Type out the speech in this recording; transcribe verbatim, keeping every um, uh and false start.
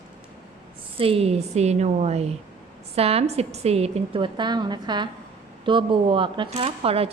สี่ สี่หน่วย สามสิบสี่ เป็นตัวตั้งนะคะ ตัวบวกนะคะ พอเรา